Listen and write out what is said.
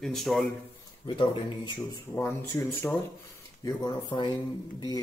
install without any issues. Once you install, you're going to find the